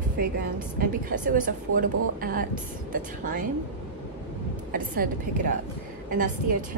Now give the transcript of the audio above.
Fragrance, and because it was affordable at the time, I decided to pick it up. And that's the